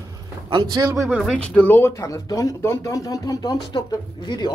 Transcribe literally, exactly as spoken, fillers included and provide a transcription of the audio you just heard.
Until we will reach the lower tunnels. Don't, don't, don't, don't, don't, don't stop the video.